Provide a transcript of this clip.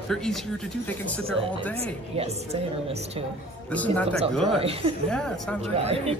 They're easier to do. They can sit there all day. Yes, it's a hit or miss too. This is not that good. Yeah, it's not that great.